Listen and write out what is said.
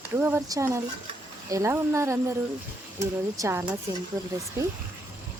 To our channel. ఎలా ఉన్నారు అందరూ? ఈరోజు చాలా సింపుల్ రెసిపీ.